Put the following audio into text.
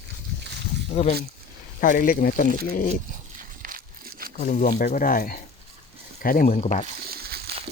แล้วก็เป็น ข้าวเล็กๆไหมต้นเล็กๆ ก็รวมๆไปก็ได้ ขายได้10,000 กว่าบาท